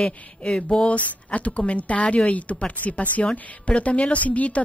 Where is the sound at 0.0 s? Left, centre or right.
Left.